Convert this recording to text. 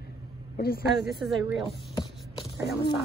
What is this? Oh, this is a reel. Right on the side.